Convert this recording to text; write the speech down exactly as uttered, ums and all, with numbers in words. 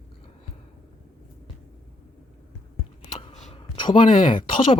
초반에 터져.